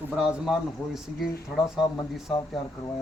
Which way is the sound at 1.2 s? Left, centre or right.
Centre.